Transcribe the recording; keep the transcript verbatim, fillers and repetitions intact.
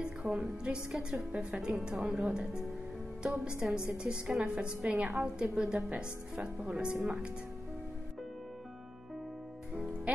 Kom ryska trupper för att inta området. Då bestämde sig tyskarna för att spränga allt i Budapest för att behålla sin makt.